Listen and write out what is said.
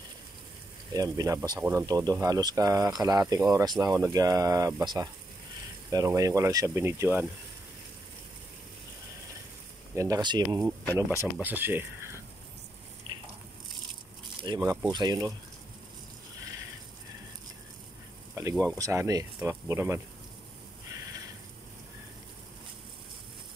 Ayan, binabasa ko ng todo. Halos kalahating oras na ako nagbasa. Pero ngayon ko lang siya binidyoan. Ganda kasi yung ano, basang-basa siya eh. Ay, mga pusa yun oh. Paliguan ko sana eh. Tumakbo naman.